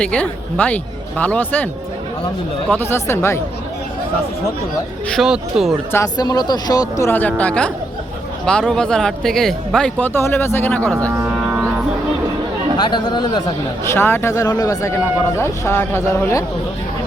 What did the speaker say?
থেকে। ভাই ভালো আছেন? আলহামদুলিল্লাহ। কত চাচ্ছেন ভাই? 70 ভাই। 70 চাচ্ছে, মূলত 70,000 টাকা। বারো বাজার হাট থেকে। ভাই কত হলে বেচা কেনা করা যায়? 60,000 হলে বেচা কিনা। 60,000 হলে বেচা কেনা করা যায়, 60,000 হলে।